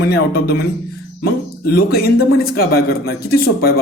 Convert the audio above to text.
Money, out of the money. मग लोक in the मनीच का बाय करत नाही? किती सोपं आहे.